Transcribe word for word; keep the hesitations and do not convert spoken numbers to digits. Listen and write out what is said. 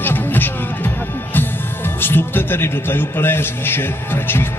Do dnešních dob. Vstupte tedy do tajuplné říše dračích.